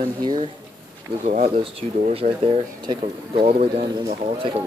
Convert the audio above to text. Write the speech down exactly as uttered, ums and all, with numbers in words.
In here, you'll go out those two doors right there. Take a go all the way down to the end of the hall. Take a